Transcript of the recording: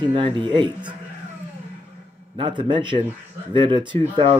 1998. Not to mention, they're the